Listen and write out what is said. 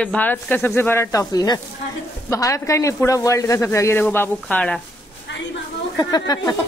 भारत का सबसे बड़ा टॉफी है, भारत का ही नहीं पूरा वर्ल्ड का सबसे। ये देखो बाबू खा रहा। अरे बाबा।